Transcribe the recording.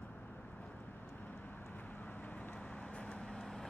(no speech)